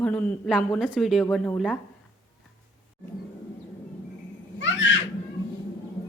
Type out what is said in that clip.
म्हणून लांबूनच व्हिडिओ बनवला.